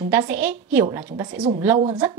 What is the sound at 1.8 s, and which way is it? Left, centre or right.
Speech, right.